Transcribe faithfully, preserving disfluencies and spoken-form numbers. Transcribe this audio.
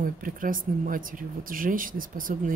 прекрасной матерью, вот женщиной, способной.